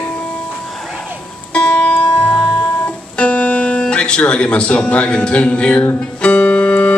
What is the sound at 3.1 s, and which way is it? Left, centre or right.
Speech, left.